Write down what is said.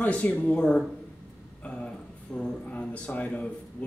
Probably see it more for on the side of